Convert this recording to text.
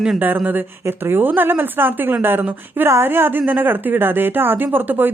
ഉണ്ടായിരുന്നത്? എത്രയോ നല്ല മത്സരാർത്ഥികളുണ്ടായിരുന്നു. ഇവരാരെയും ആദ്യം തന്നെ കടത്തിവിടാതെ ഏറ്റവും ആദ്യം പുറത്തു പോയി.